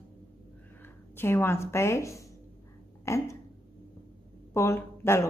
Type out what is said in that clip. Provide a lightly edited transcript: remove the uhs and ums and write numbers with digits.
Chain one space and pull the loop.